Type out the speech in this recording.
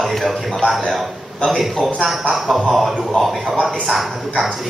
เรียน biochem มาบ้างแล้ว เราเห็นโครงสร้างปั๊บเราพอดูออกไหมครับว่าไอสารพันธุกรรมชนิด